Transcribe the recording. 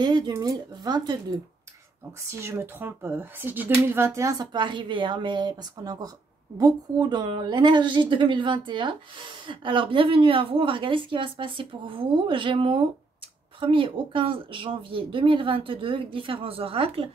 2022. Donc si je me trompe, si je dis 2021, ça peut arriver, hein, mais parce qu'on a encore beaucoup dans l'énergie 2021. Alors bienvenue à vous, on va regarder ce qui va se passer pour vous. Gémeaux, 1er au 15 janvier 2022, avec différents oracles.